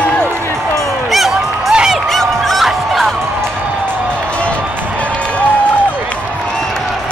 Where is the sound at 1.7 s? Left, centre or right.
Centre.